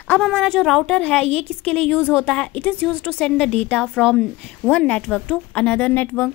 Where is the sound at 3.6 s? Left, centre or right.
Left.